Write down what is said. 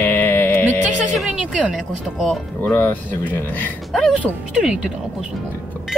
めっちゃ久しぶりに行くよね、コストコ。俺は久しぶりじゃない。あれ嘘？一人で行ってたの、コストコ。